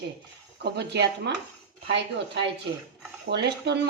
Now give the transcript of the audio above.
કબજિયાતમાં ફાયદો થાય છે. કોલેસ્ટ્રોલમાં.